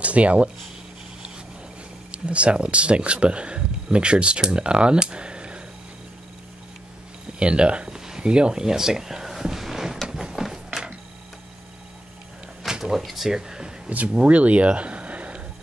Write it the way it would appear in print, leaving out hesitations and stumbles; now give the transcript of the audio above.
To the outlet. This outlet stinks, but make sure it's turned on. And here you go. Hang on a second. The lights here. It's really